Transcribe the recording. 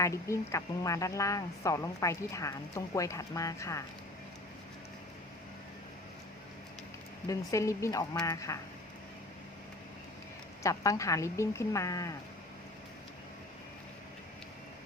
ริบบิ้นกลับลงมาด้านล่าง สอดลงไปที่ฐานตรงกรวยถัดมาค่ะ ดึงเส้นริบบิ้นออกมาค่ะ จับตั้งฐานริบบิ้นขึ้นมา